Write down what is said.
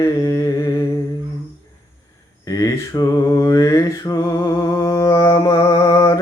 এসো এসো আমার।